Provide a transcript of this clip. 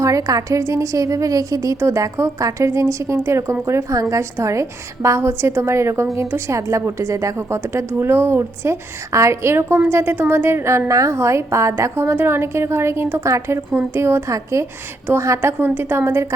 ঘরে কাঠের জিনিস এইভাবে রেখে দিই, তো দেখো কাঠের জিনিসে কিন্তু এরকম করে ফাঙ্গাস ধরে বা হচ্ছে তোমার এরকম কিন্তু শ্যাদলা উঠে যায়। দেখো কতটা ধুলো উঠছে। আর এরকম যাতে তোমাদের না হয়, বা দেখো আমাদের অনেকের ঘরে কিন্তু কাঠের খুন্তিও থাকে, তো হাতা খুন্তি তো আমাদের।